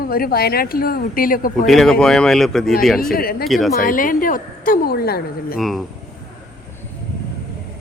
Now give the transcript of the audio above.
ഒരു വയനാട്ടിലും ഊട്ടിയിലൊക്കെ ഊട്ടിയിലൊക്കെ പോയ മേലെ പ്രതീതിയാണ് ശരിക്കും ഇതാ സൈറ്റ്. മലേന്റെ ഒത്ത മുകളിലാണ് ഇതുള്ളത്.